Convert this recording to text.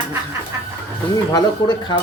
তুমি ভালো করে খাবে।